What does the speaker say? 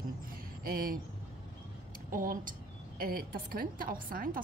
Und das könnte auch sein, dass